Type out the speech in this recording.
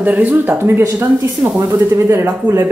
Del risultato mi piace tantissimo, come potete vedere la culla è